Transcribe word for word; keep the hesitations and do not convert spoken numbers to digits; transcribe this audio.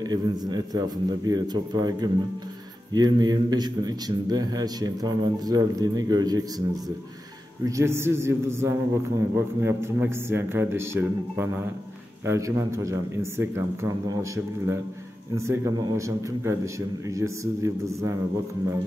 Evinizin etrafında bir yere toprağa gömün. yirmi yirmi beş gün içinde her şeyin tamamen düzeldiğini göreceksinizdir. Ücretsiz yıldızname bakımı, bakım yaptırmak isteyen kardeşlerim bana Ercüment Hocam Instagram kanalından ulaşabilirler. Instagram'dan ulaşan tüm kardeşlerimin ücretsiz yıldızname bakımlarını